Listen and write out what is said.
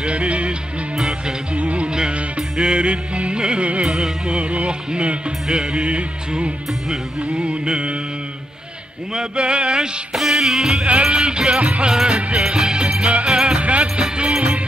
يا ريت ما خدونا، يا ريتنا ما رحنا، يا ريتهم ما جونا. وما بقاش في القلب حاجة ما أخدته.